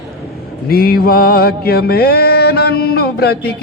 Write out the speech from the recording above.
నీ వాక్యమే నన్ను బ్రతికి.